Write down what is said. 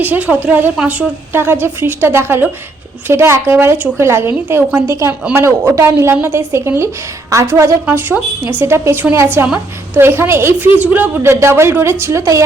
সে 17,500 টাকার যে ফ্রিজটা দেখালো সেটা একেবারে চোখে লাগেনি, তাই ওখান থেকে মানে ওটা নিলাম না। তাই সেকেন্ডলি 18,500 সেটা পেছনে আছে আমার। তো এখানে এই ফ্রিজগুলো ডাবল ডোরের ছিল, তাই।